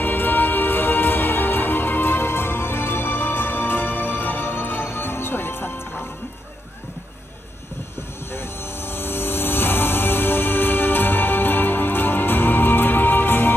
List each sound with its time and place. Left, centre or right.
0.0 s music: left
8.3 s music: left